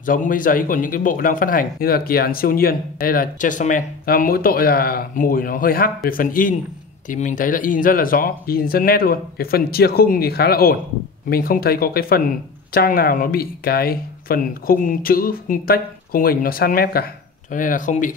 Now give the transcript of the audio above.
Giống với giấy của những cái bộ đang phát hành như là Kỳ án siêu nhiên hay là Chainsaw Man. Mỗi tội là mùi nó hơi hắc. Về phần in thì mình thấy là in rất là rõ, in rất nét luôn. Cái phần chia khung thì khá là ổn. Mình không thấy có cái phần trang nào nó bị cái phần khung chữ, khung text, khung hình nó san mép cả, cho nên là không bị.